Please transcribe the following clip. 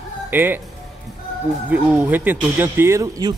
É o retentor dianteiro e o